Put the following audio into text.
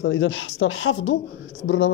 إذا خصنا نحافظوا في برنامج.